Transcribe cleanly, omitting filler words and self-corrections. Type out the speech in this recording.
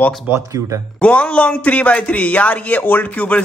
Box बहुत cute है। Gone long 3x3, यार ये ओल्ड क्यूबर्स।